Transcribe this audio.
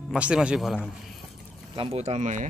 Pasti masih bolam. Lampu utama ya.